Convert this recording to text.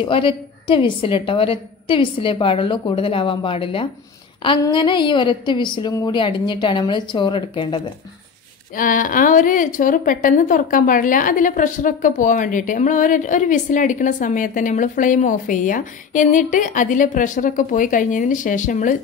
ഒരൊറ്റ വിസിലിട്ടോ, ഒരൊറ്റ വിസിലേ പാടുള്ളൂ, കൂടുതലാവാൻ പാടില്ല. അങ്ങനെ ഈ ഒരൊറ്റ വിസിലും കൂടി അടിഞ്ഞിട്ടാണ് നമ്മൾ ചോറെടുക്കേണ്ടത്. ആ ഒരു ചോറ് പെട്ടെന്ന് തുറക്കാൻ പാടില്ല, അതിലെ പ്രഷറൊക്കെ പോകാൻ വേണ്ടിയിട്ട് നമ്മൾ ഒരു വിസിലടിക്കുന്ന സമയത്ത് തന്നെ നമ്മൾ ഫ്ലെയിം ഓഫ് ചെയ്യുക. എന്നിട്ട് അതിലെ പ്രഷറൊക്കെ പോയി കഴിഞ്ഞതിന് ശേഷം നമ്മൾ